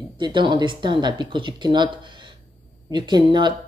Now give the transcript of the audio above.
They don't understand that because you cannot.